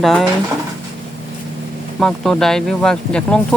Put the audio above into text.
ใด มักตัวใดหรือว่าอยากลงทุน